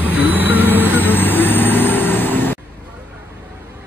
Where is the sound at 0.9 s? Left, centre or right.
Centre.